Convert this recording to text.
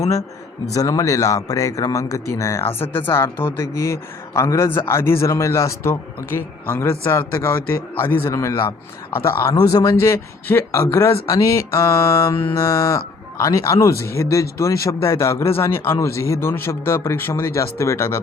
जन्मलेला, पर्याय क्रमांक 3 आहे. असा त्याचा अर्थ होतो की अग्रज आधी जन्मलेला असतो. ओके, अग्रजचा अर्थ काय होते? आधी जन्मलेला. आता अनुज म्हणजे हे अग्रज आणि अनुज हे दोन शब्द आहेत. अग्रज आणि अनुज हे दोन शब्द परीक्षेमध्ये जास्त वेळ टाकतात.